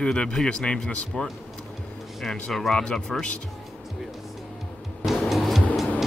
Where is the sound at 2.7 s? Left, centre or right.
Centre.